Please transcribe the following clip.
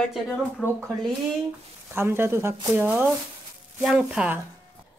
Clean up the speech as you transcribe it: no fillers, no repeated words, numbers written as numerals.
재료는 브로콜리, 감자도 샀고요. 양파.